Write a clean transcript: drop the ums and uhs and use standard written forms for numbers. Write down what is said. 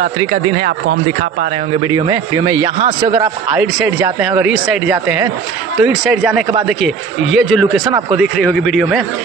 रात्रि का दिन है, आपको हम दिखा पा रहे होंगे वीडियो में। यहाँ से अगर आप आइट साइड जाते हैं, अगर इस साइड जाते हैं तो इस साइड जाने के बाद देखिए ये जो लोकेशन आपको दिख रही होगी वीडियो में,